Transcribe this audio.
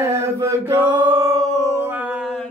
Never go.